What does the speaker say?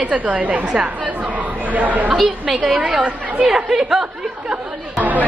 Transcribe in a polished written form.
这个哎，等一下，每个人有，一人有一个。